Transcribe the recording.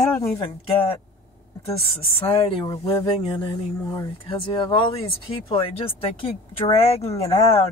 I don't even get this society we're living in anymore, because you have all these people, they keep dragging it out.